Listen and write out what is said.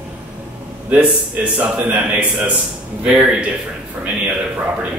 This is something that makes us very different from any other property.